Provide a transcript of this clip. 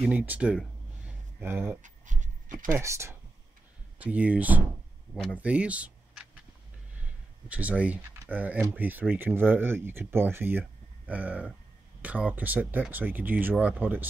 You need to do. Best to use one of these, which is a MP3 converter that you could buy for your car cassette deck, so you could use your iPod,